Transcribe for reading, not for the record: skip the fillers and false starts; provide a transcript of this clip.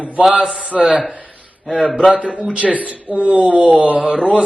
Вас брати участь у